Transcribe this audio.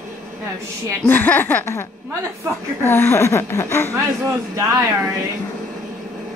Oh shit. Motherfucker. Might as well just die already.